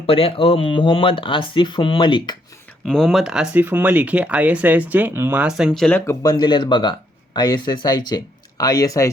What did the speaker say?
पर्याय अ, मोहम्मद आसिफ मलिक. मोहम्मद आसिफ मलिक हे ISIचे महासंचालक बनलेले आहेत बघा, ISI.